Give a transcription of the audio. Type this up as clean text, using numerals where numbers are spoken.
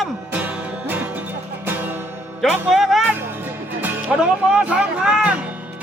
ยกมือขึ้น พนมมือสองข้าง